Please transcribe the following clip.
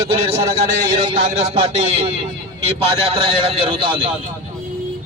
నిరసనగానే ఈరోజు కాంగ్రెస్ పార్టీ ఈ పాదయాత్ర చేయడం జరుగుతోంది.